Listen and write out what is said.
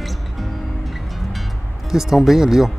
Que estão bem ali, ó.